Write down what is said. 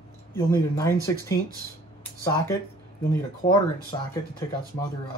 You'll need a 9/16 socket. You'll need a 1/4 inch socket to take out some other